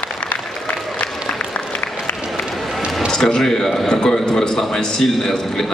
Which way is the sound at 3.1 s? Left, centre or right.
Centre.